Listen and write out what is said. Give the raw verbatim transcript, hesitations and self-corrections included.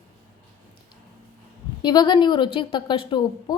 ಇವಾಗ ನೀವು ರುಚಿಗೆ ತಕ್ಕಷ್ಟು ಉಪ್ಪು.